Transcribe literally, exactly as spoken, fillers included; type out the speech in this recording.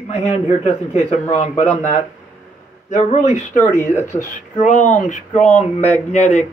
My hand here just in case I'm wrong, but I'm not. They're really sturdy. It's a strong, strong magnetic.